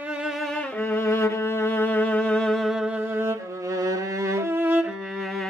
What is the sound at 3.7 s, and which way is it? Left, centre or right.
Music, right.